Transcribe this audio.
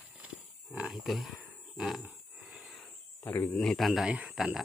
Nah, itu ya. Nah, taruh ini tanda ya, tanda.